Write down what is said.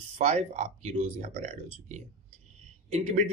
5 आपकी रोज यहाँ पर ऐड हो चुकी हैं। इनके बिटवीन।